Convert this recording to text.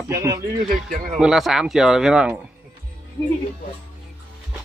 เสียงครับรีวิวเสียงนะครับ มือละสามเที่ยวเลยพี่น้อง